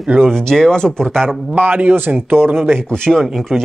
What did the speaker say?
Los lleva a soportar varios entornos de ejecución, incluyendo